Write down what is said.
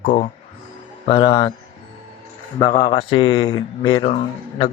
Ko para baka kasi meron.